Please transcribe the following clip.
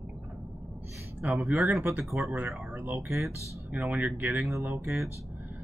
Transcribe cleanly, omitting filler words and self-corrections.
If you are going to put the court where there are locates, you know, when you're getting the locates,